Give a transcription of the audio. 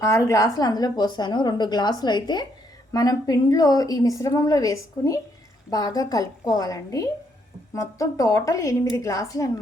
6 గ్లాసులు అందులో పోసాను. 2 గ్లాసులు అయితే మనం పిండిలో ఈ మిశ్రమంలో వేసుకుని బాగా కలుపుకోవాలండి. మొత్తం టోటల్ 8 గ్లాసులు.